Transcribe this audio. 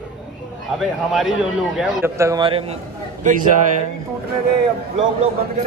अबे हमारी जो लोग हैं जब तक हमारे पिज्जा है टूटने दे, अब ब्लॉग बंद कर।